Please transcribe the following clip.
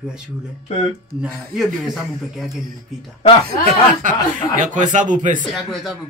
Shule. Na hiyo ndio hesabu peke yake nilipita. Ya kuhesabu pesa. Ya kuhesabu.